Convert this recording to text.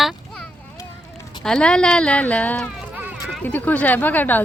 आला आला आला आला. किती खुश आहे बघा.